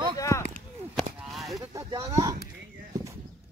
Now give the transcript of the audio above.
जाना।